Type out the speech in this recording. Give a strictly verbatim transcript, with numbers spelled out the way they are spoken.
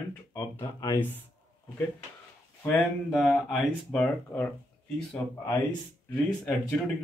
Of the ice. Okay, when the iceberg or piece of ice reach at zero degree.